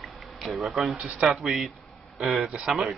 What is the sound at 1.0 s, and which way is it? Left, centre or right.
Speech, right.